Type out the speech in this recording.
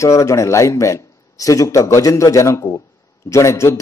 ଅଞ୍ଚଳର ଜଣେ ଲାଇନମ୍ୟାନ୍ ଶ୍ରୀଯୁକ୍ତ ଗଜେନ୍ଦ୍ର ଜେନାଙ୍କୁ ଜଣେ ଯୋଦ୍ଧା।